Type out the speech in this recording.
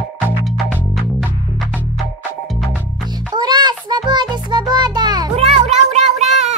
Ура, свобода, свобода! Ура, ура, ура, ура!